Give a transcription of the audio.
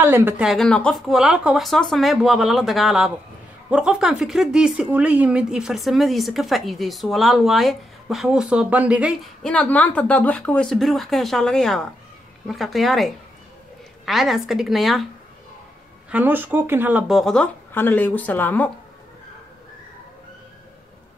Lenba taagana qofki walaalka wax soo sameeyaba waaba lala dagaalaabo. War qofkan fikradiisa uu la yimid iyo farsamadiisa ka faa'iideyso, walaal waaye, wax wuu soo bandhigay. Inaad maanta hadaad wax ka weyso, beri wax ka heshaa laga yaabaa. Marka khiyaare, caadaan iska dhignayaa. Hanuush Cooking hala booqdo, hana laygu salaamo.